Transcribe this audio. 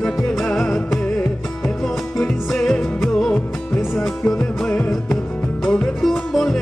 Que late, el monte un incendio, presagio de muerte, corre tu.